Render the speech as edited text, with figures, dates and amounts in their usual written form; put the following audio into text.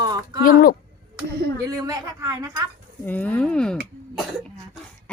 ยุ่งลูก อย่าลืมแวะทักทายนะครับ อืม นี่นะคะ